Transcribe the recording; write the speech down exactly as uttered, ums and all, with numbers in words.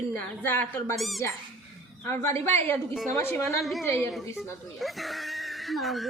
না, যা তোর বাড়ি যা, আমার বাড়ি বা ইয়া ঢুকিস না, আমার সীমানার ভিতরে ইয়া ঢুকিস না তুই। না।